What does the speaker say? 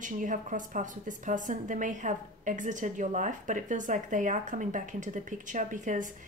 You have crossed paths with this person. They may have exited your life, but it feels like they are coming back into the picture because